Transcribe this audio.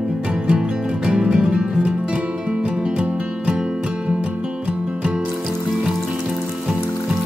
(no speech)